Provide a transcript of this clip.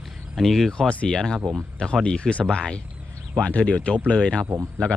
อันนี้คือข้อเสียนะครับผมแต่ข้อดีคือสบาย หว่านเธอเดียวจบเลยนะครับผมแล้วก็